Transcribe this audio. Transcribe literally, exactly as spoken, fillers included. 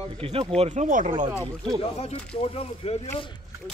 یہِ چھُنہ ہورٕ چھُنہ واٹر لاگٕنۍ۔ یہِ ہسا چھُ ٹوٹل فیلیر۔